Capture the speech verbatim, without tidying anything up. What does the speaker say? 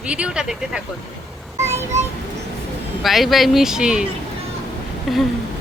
ভিডিওটা দেখতে থাকুন। Bye bye Mishi.